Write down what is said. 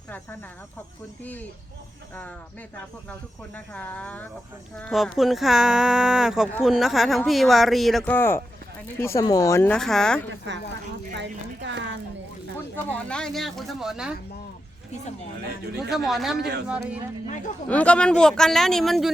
ปรารถนาขอบคุณที่ เมตตาพวกเราทุกคนนะคะ ขอบคุณค่ะ ขอบคุณค่ะ ขอบคุณนะคะ ทั้งพี่วารีแล้วก็ พี่สมรนะคะ จะฝากป้าอ๊อฟไปเหมือนกัน คุณสมรนะไอ้เนี่ยคุณสมรนะ พี่สมร คุณสมรนะไม่ใช่คุณวารีนะ ก็มันบวกกันแล้วนี่มันอยู่